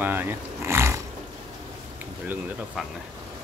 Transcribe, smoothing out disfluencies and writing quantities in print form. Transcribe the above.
Nhé. Cái lưng rất là phẳng này.